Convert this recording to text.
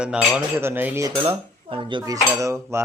નાહવાનું છે તો નહીં લઈએ, ચલો. અને જો કૃષ્ણા તો.